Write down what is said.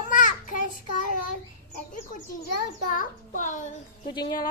Makan sekarang. Tadi kucingnya udah apa? Kucingnya.